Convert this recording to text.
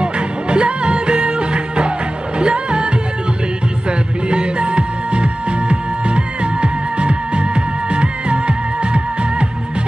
Love you, love you. Ladies and please.